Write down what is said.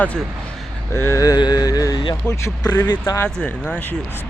Я хочу привітати наші.